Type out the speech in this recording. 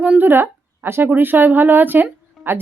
বন্ধুরা, আশা করি সবাই ভালো আছেন। আজ।